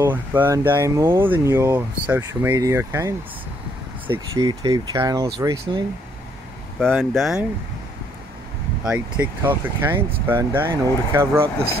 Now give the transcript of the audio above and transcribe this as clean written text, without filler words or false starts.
Burned down more than your social media accounts. 6 YouTube channels recently burned down. 8 TikTok accounts burned down, all to cover up the